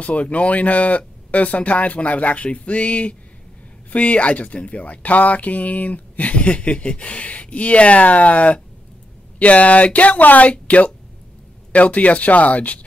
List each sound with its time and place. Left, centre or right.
0.0 s a woman's voice: left